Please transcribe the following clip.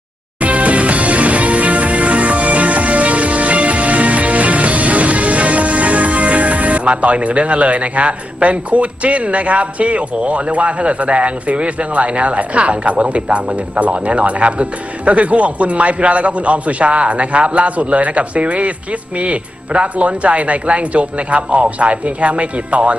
มาต่ออีกหนึ่งเรื่องกันเลยนะครับเป็นคู่จิ้นนะครับที่โอ้โหเรียกว่าถ้าเกิดแสดงซีรีส์เรื่องอะไรนะหลาย ค่ะ แฟนคลับก็ต้องติดตามกันอย่างตลอดแน่นอนนะครับก็คือคู่ของคุณไมค์พิรัชต์แล้วก็คุณออมสุชานะครับล่าสุดเลยนะกับซีรีส์ Kiss Me รักล้นใจในแกล้งจุ๊บนะครับออกฉายเพียงแค่ไม่กี่ตอน